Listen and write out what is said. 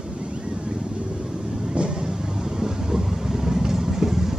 (no speech)